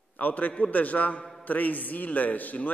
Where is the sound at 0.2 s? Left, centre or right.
Left.